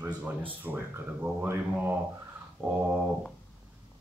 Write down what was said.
Proizvodnje struje. Kada govorimo o